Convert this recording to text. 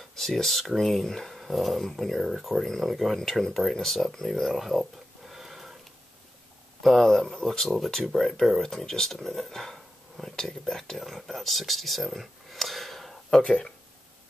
See a screen when you're recording. Let me go ahead and turn the brightness up. Maybe that'll help. Oh, that looks a little bit too bright. Bear with me just a minute. I might take it back down about 67. Okay.